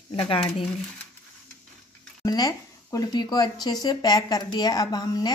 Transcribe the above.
लगा देंगे। हमने कुल्फ़ी को अच्छे से पैक कर दिया। अब हमने।